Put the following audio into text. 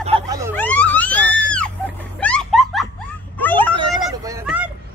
Tatalo, masusok ka. Ayoko na! Ano ba yan?